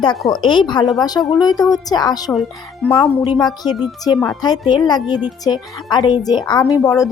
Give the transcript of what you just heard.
দেখো, এই ভালোবাসাগুলোই তো হচ্ছে আসল। মা মুড়ি মাখিয়ে দিচ্ছে, মাথায় তেল লাগিয়ে দিচ্ছে। আর এই যে আমি বড়।